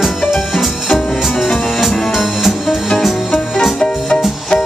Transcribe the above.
(no speech)